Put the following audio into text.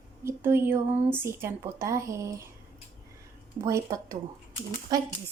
Ito yung sikan potahe. Buhay pa to. Ay,